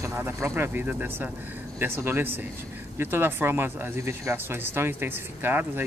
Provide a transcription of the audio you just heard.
À própria vida dessa adolescente. De toda forma, as investigações estão intensificadas. A